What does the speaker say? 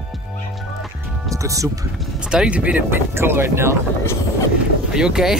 It's good soup. It's starting to be a bit cold right now. Are you okay?